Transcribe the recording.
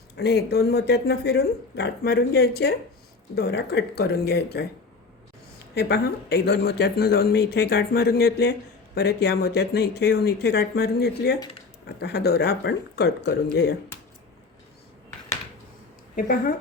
आणि एक दोन मोत्यातनं फिरून गाठ मारून घ्यायची आहे, दोरा कट करून घ्यायचा आहे. हे पहा, एक दोन मोत्यातनं जाऊन मी इथे गाठ मारून घेतली आहे. परत या मोत्यातनं इथे येऊन इथे गाठ मारून घेतली आहे. आता हा दोरा आपण कट करून घेऊया. हे पहा.